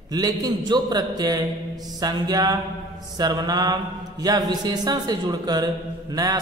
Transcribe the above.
लेकिन जो प्रत्यय संज्ञा, सर्वनाम या विशेषण से जुड़कर नया